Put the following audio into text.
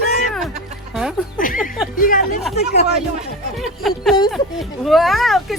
Huh? You got lipstick on. Wow!